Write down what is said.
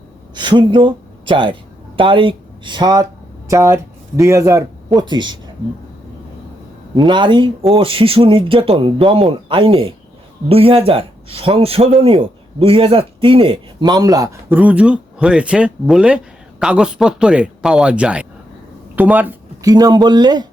04, তারিখ 7/4/2025। নারী ও শিশু নির্যাতন দমন আইনে 2000 সংশোধনীয় 2003-এ মামলা রুজু হয়েছে বলে কাগজপত্রে পাওয়া যায়। তোমার কি নাম বললে?